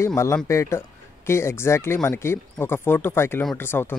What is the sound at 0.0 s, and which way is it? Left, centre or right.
Speech, left.